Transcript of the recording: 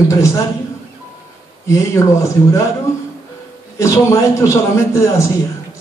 Empresario, y ellos lo aseguraron. Esos maestros solamente hacían.